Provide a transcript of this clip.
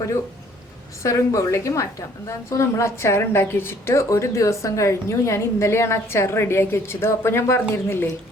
ഒരു സെർവിങ് ബൗളിലേക്ക് മാറ്റാം. എന്താണെന്ന് വെച്ചാൽ നമ്മൾ അച്ചാർ ഉണ്ടാക്കി വെച്ചിട്ട് ഒരു ദിവസം കഴിഞ്ഞു. ഞാൻ ഇന്നലെയാണ് അച്ചാർ റെഡിയാക്കി വെച്ചത്. അപ്പോൾ ഞാൻ പറഞ്ഞിരുന്നില്ലേ